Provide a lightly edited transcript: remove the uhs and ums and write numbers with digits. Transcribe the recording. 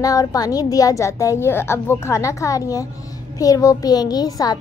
और पानी दिया जाता है। ये अब वो खाना खा रही हैं, फिर वो पियेंगी साथ।